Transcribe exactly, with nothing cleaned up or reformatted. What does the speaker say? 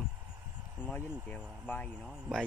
Mới dính chiều bay gì nó. Bay.